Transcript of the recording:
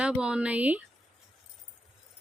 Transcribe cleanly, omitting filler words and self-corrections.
బాగున్నాయి.